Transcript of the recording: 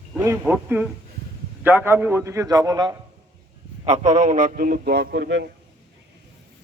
উনি ভর্তি, যাক আমি ওদিকে যাব না, আপনারা ওনার জন্য দোয়া করবেন।